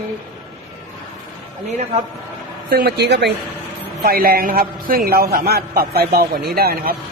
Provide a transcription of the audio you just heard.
อันนี้นะครับ ซึ่งเมื่อกี้ก็เป็น ไฟแรงนะครับ ซึ่งเราสามารถปรับไฟเบากว่านี้ได้นะครับ